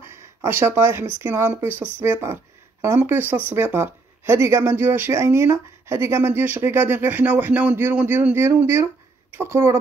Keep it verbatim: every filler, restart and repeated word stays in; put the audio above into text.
عشا طايح مسكين، راه مقيوس في السبيطار، راه مقيوس في السبيطار. هذه كاع ما نديروهاش في عينينا، هذه كاع ما نديروش، غير قاعدين غير حنا وحنا ونديرو ونديرو ونديرو ونديرو. تفكروا.